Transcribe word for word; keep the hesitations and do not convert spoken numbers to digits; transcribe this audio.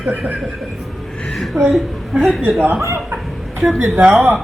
เฮ้ยไม่ให้ปิดเหรอแค่ปิดแล้วอ่ะ